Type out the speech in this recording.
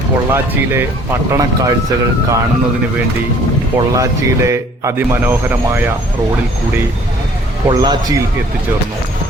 പൊള്ളാച്ചിയിലെ പട്ടണക്കാഴ്ചകൾ കാണുന്നതിന് വേണ്ടി പൊള്ളാച്ചിയിലെ അതിമനോഹരമായ റോഡിൽ കൂടി പൊള്ളാച്ചിയിൽ എത്തിച്ചേർന്നു.